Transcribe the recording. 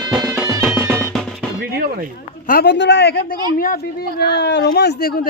Video বানাই। হ্যাঁ বন্ধুরা, এখান থেকে মিয়া বিবির রোমান্স দেখুন।